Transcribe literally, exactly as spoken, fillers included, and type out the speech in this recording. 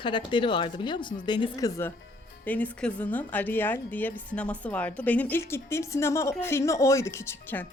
Karakteri vardı, biliyor musunuz? Deniz Kızı. Deniz Kızı'nın Ariel diye bir sineması vardı. Benim ilk gittiğim sinema filmi oydu küçükken.